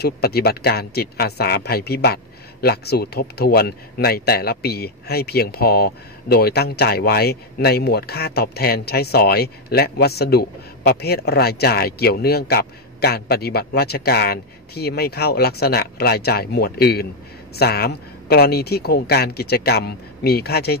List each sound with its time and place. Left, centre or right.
0.0 s speech: left